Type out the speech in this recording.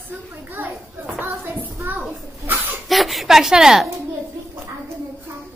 Super good. It smells like smoke. Right, shut up.